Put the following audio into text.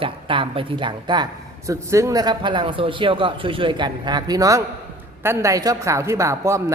จะตามไปทีหลังก็สุดซึ้งนะครับ พลังโซเชียลก็ช่วยๆกันหากพี่น้อง ท่านใดชอบข่าวที่บ่าวป้อม